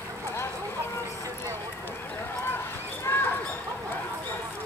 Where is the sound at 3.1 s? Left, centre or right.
Left.